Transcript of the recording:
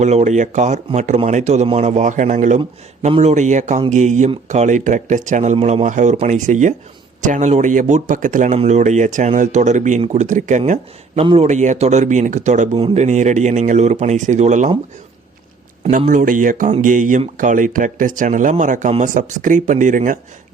உங்களுடைய கார் மற்றும் அனைத்து விதமான வாகனங்களும் நம்மளுடைய காங்கேயம் காலை டிராக்டர்ஸ் சேனல் மூலமாக விற்பனை செய்ய சேனலுடைய பூட் பக்கத்தில் நம்மளுடைய சேனல் தொடர்பு எண் கொடுத்துருக்கேங்க. நம்மளுடைய தொடர்பு எண்ணுக்கு தொடர்பு கொண்டு நேரடியாக நீங்கள் விற்பனை செய்து கொள்ளலாம். நம்மளுடைய காங்கேயம் காலை டிராக்டர்ஸ் சேனலை மறக்காமல் சப்ஸ்கிரைப் பண்ணிடுங்க.